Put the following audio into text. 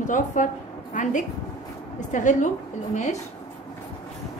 المتوفر عندك، استغلوا القماش.